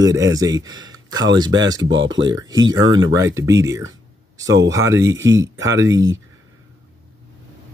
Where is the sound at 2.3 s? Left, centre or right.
Centre.